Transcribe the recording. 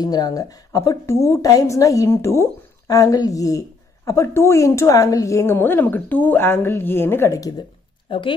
அப்படிங்கிறாங்க. அப்போ 2 டைம்ஸ்னா into angle A. அப்போ 2 இன்டூ ஆங்கிள் ஏங்கும் போது நமக்கு 2 ஆங்கிள் ஏன்னு கிடைக்குது. ஓகே.